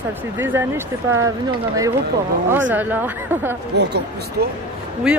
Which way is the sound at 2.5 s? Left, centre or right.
Centre.